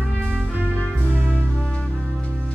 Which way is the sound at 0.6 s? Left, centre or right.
Left.